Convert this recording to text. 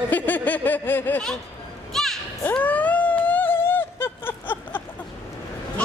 Take that.